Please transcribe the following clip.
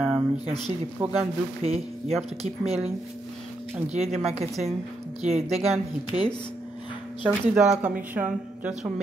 You can see the program do pay. You have to keep mailing. And JD Marketing, J Degan, he pays $70 commission just for.